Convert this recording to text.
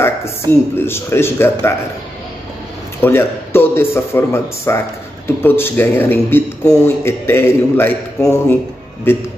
Saque simples, resgatar. Olha toda essa forma de saque. Tu podes ganhar em Bitcoin, Ethereum, Litecoin,